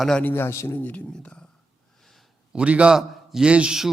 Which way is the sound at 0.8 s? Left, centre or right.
Left.